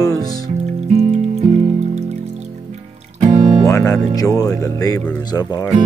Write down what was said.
Why not enjoy the labors of our